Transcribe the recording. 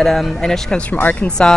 I know she comes from Arkansas.